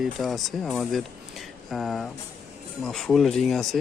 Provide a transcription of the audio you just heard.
এটা আছে আমাদের ফুল রিং আছে।